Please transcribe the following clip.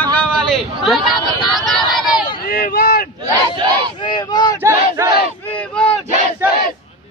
కావాలి. We want justice. We want justice. We want justice.